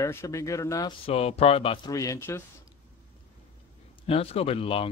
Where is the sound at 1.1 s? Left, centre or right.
Left.